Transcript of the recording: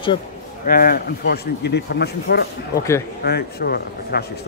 Unfortunately, you need permission for it. Okay. Right, so if I crash.